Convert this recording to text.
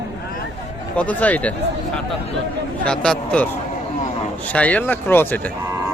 কত চাই এটা? 77। সাইয়াল না ক্রস এটা?